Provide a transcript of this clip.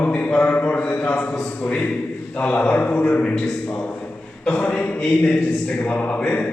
করার পর যদি ট্রান্সপোজ করি, তাহলে আবার পূর্বের ম্যাট্রিক্স পাওয়া যায়। তখন এই ম্যাট্রিক্সটাকে বলা হবে।